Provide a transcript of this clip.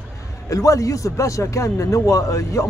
الوالي يوسف باشا كان إنه هو يأمر.